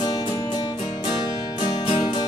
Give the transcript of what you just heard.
(no speech)